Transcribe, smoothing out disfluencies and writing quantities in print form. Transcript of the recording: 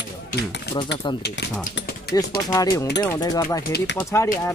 प्रजातान्त्रिक। त्यस पछाडि हुँदै हुँदै गर्दाखेरि पछाडि आएर।